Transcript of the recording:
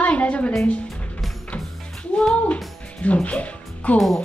はい、大丈夫です。うわお、でも結構。